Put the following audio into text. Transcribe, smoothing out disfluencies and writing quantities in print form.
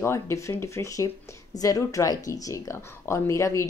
और different different shape ज़रूर try कीजिएगा। और मेरा वीडियो।